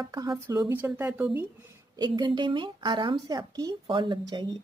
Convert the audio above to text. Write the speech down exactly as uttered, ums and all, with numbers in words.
आपका हाथ स्लो भी चलता है तो भी एक घंटे में आराम से आपकी फॉल लग जाएगी।